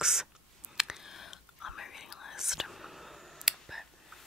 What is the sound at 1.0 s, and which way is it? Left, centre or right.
Whispering, left.